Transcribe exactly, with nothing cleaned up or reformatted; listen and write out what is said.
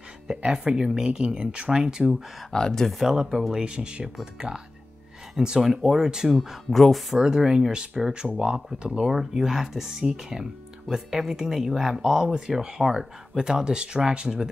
The effort you're making in trying to uh, develop a relationship with God. And so in order to grow further in your spiritual walk with the Lord, you have to seek Him with everything that you have, all with your heart, without distractions, with